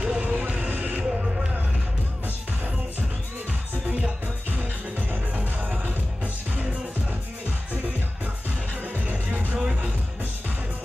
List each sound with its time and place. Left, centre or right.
0.0 s a sound: right
5.1 s music: right
8.9 s music: right